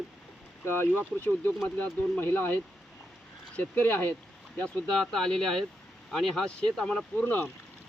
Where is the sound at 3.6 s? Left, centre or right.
Left.